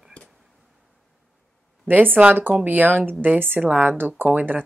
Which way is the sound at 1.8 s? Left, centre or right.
Right.